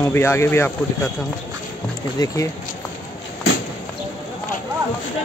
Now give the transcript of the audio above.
अभी आगे भी आपको दिखाता हूँ, ये देखिए।